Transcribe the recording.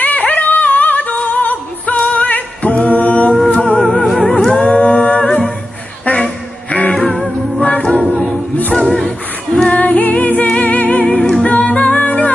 나 이제 떠나려.